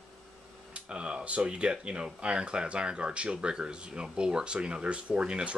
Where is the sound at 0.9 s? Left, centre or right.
Centre.